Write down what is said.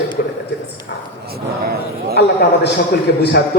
করে গেছে। আল্লাহ আমাদের সকলকে বুঝার।